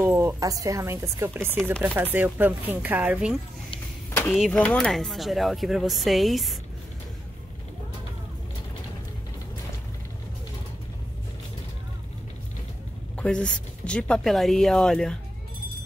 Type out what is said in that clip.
As ferramentas que eu preciso pra fazer o pumpkin carving. E vamos nessa. Uma geral aqui pra vocês. Coisas de papelaria, olha.